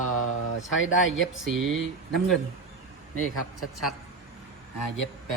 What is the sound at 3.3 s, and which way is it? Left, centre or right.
Speech, left.